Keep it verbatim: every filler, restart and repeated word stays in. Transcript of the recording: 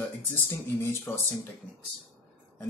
The existing image processing techniques. And